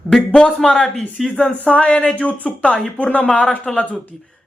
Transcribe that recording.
Big boss Marathi season 6 येण्याची उत्सुकता ही पूर्ण महाराष्ट्रालाच होती.